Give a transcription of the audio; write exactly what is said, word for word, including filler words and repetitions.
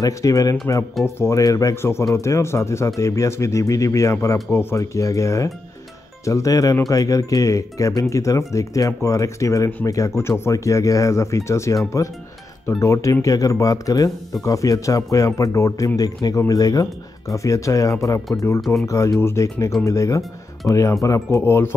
X T variant में आपको four airbags offer होते हैं और साथ ही साथ A B S with E B D भी यहाँ पर आपको ऑफर किया गया है। चलते हैं रेनो काइगर के कैबिन की तरफ, देखते हैं आपको are x T variant में क्या कुछ ऑफर किया गया है as a features यहाँ पर। तो डोर ट्रिम की अगर बात करें तो काफ़ी अच्छा आपको यहाँ पर डोर ट्रिम देखने को मिलेगा। काफ़ी अच्छा यहाँ पर आपको ड्यूल टोन का यूज़ देखने को मिलेगा और यहाँ पर आपको ऑल।